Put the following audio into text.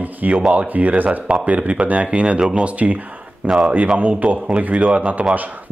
Obálky, rezať papier, prípadne nejaké iné drobnosti. Je vám ľúto likvidovať na to váš